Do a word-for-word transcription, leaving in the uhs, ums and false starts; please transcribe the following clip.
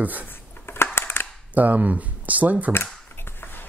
Um, sling for me.